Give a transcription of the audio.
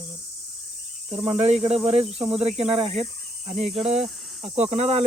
तर मंडळी, इकडे बरेच समुद्रकिनारे आहेत आणि इकडं कोकणात आले.